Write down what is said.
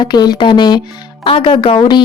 ಕೇಳ್ತಾನೆ. ಆಗ ಗೌರಿ.